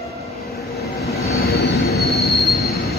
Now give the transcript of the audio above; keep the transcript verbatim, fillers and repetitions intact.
(no speech)